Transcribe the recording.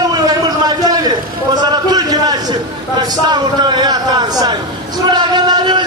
وایي موږ مافیا دي، وزارتونو کې ناست دي، پاکستان ورته وایي یا تا انصاري. زموږ هغه نارې.